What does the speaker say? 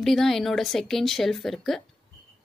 இப்படி தான் என்னோடய செகண்ட் ஷெல்ஃப் இருக்குது.